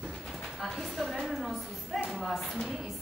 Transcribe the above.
A istovremeno su sve glasniji i